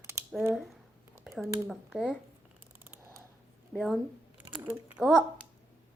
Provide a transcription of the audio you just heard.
네, 변이 맞게 면, 어!